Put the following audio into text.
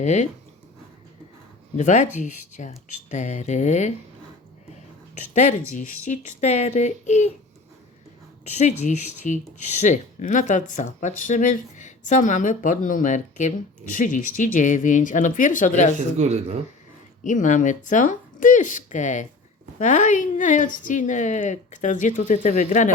24, 44 i 33. No to co? Patrzymy, co mamy pod numerkiem 39. A no pierwszy od razu. Jeszcze z góry, no. I mamy co? Dyszkę. Fajny odcinek. To gdzie tutaj te wygrane?